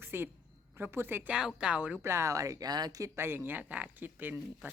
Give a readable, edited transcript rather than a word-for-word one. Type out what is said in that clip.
ศิษย์พระพุทธเจ้าเก่าหรือเปล่าอะไรคิดไปอย่างเงี้ยค่ะ คิดเป็นภา